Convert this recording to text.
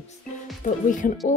But we can